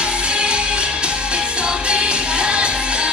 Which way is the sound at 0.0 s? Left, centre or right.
Right.